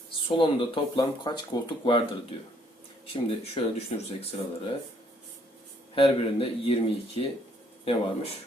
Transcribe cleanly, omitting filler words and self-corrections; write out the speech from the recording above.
Salonda toplam kaç koltuk vardır diyor. Şimdi şöyle düşünürsek sıraları. Her birinde 22 ne varmış?